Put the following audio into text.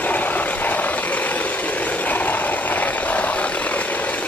(no speech)